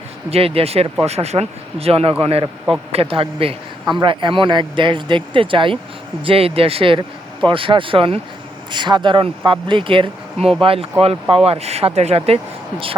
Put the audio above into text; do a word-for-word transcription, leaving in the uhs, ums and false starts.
যে দেশের প্রশাসন জনগণের পক্ষে থাকবে। আমরা এমন এক দেশ দেখতে চাই, যেই দেশের প্রশাসন সাধারণ পাবলিকের মোবাইল কল পাওয়ার সাথে সাথে।